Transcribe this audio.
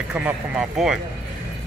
Come up for my boy.